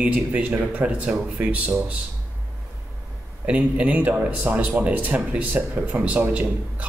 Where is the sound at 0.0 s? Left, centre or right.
Right.